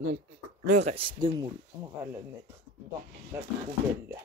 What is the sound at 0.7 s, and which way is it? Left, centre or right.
Speech, right.